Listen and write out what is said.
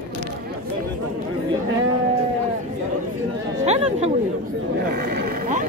شحال نحولي؟